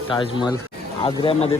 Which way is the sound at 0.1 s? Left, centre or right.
Centre.